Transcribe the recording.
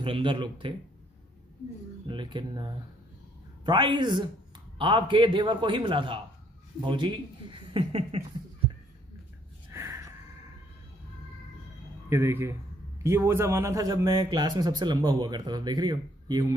धुरंधर लोग थे, लेकिन प्राइज आपके देवर को ही मिला था भौजी। ये देखिए, ये वो ज़माना था जब मैं क्लास में सबसे लंबा हुआ करता था। देख रही हो, ये हूँ।